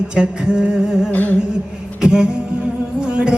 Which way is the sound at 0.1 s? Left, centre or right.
Centre.